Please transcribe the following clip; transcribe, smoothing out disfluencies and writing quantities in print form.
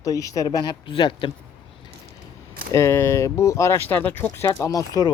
İşleri ben hep düzelttim. Bu araçlarda çok sert amortisör.